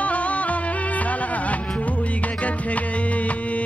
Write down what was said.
Salaantuu igaga tegay.